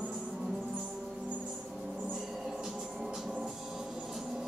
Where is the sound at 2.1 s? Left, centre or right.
Centre.